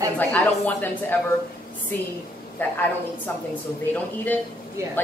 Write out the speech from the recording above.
Things. Like, I don't want them to ever see that I don't eat something so they don't eat it. Yeah.